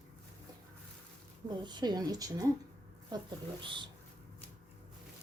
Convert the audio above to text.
Bu suyun içine batırıyoruz.